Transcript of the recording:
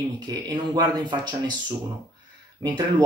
E non guarda in faccia a nessuno, mentre l'uomo.